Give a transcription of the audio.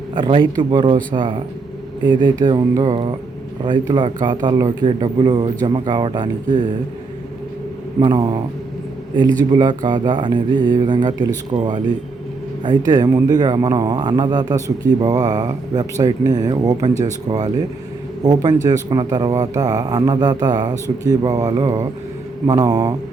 రైతు భరోసా ఏదైతే ఉందో రైతుల ఖాతాల్లోకి డబ్బులు జమ కావటానికి మనం ఎలిజిబులా కాదా అనేది ఏ విధంగా తెలుసుకోవాలి? అయితే ముందుగా మనం అన్నదాత సుఖీభవ వెబ్సైట్ని ఓపెన్ చేసుకోవాలి. ఓపెన్ చేసుకున్న తర్వాత అన్నదాత సుఖీభవలో మనం.